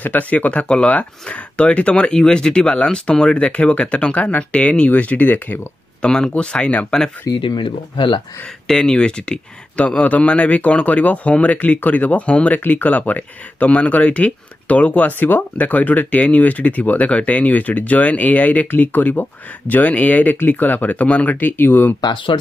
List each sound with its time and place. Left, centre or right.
0.0 s speech: left
2.1 s speech: centre; by 5.6 s left
6.0 s speech: centre
8.6 s speech: centre
9.8 s speech: left
12.5 s speech: left
15.1 s speech: left
15.5 s speech: left
18.8 s speech: left